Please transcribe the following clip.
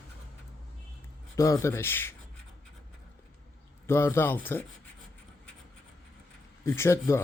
4'e 5. 4'e 6. 3'e 4.